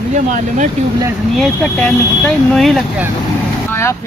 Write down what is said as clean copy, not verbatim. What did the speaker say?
मुझे मालूम है ट्यूबलेस नहीं है, इसका टाइम नहीं होता है, नहीं लग जाएगा। आया।